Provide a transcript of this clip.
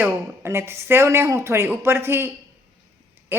અને સેવને હું થોડી ઉપરથી.